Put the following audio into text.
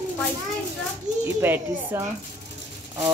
ही पॅटीसां.